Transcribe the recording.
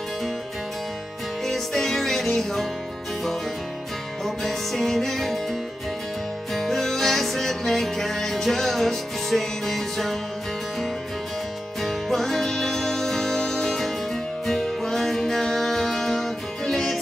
Is there any hope for the hopeless sinner who has hurt mankind just to save his own? One love, one love. Let's